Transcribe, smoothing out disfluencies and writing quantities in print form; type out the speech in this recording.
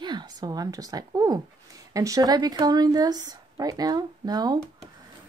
Yeah, so I'm just like, ooh. And should I be coloring this right now? No.